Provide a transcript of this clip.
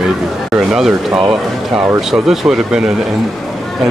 Maybe another tower. So this would have been an